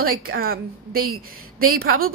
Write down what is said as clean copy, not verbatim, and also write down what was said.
Like, they probably